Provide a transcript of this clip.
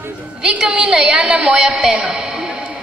Вика ми на Яна моя пена.